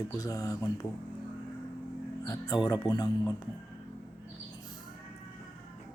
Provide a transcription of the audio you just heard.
Po sa kon po. At aura po ng kon po.